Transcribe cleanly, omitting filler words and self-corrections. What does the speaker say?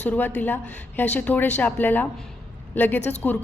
सुरुवातीला हे असे थोडेसे आपल्याला लगेचच.